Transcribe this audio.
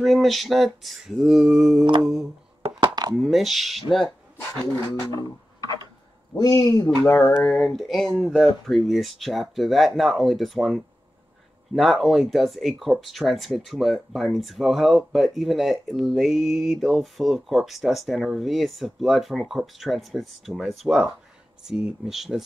Mishnah 2. Mishnah 2. We learned in the previous chapter that not only does a corpse transmit tuma by means of ohel, but even a ladle full of corpse dust and a revius of blood from a corpse transmits tuma as well. See Mishnah.